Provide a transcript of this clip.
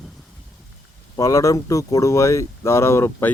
Palladam to Koduvai Dharapuram.